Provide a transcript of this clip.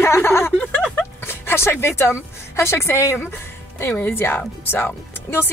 Hashtag victim. Hashtag same. Anyways, yeah, so you'll see.